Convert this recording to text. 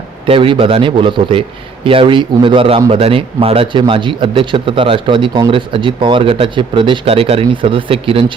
त्यावेळी भदाणे बोलत होते. यावेळी उमेदवार राम भदाणे, म्हाडाचे माजी अध्यक्ष तथा राष्ट्रवादी काँग्रेस अजित पवार गटाचे प्रदेश कार्यकारिणी सदस्य किरण.